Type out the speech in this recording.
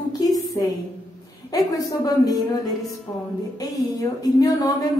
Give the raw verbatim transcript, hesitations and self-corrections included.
Chi sei? E questo bambino le risponde: e io, il mio nome è